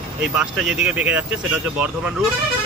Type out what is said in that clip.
এই বাসটা যেদিকে বেঁকে যাচ্ছে সেটা হচ্ছে বর্ধমান রুট।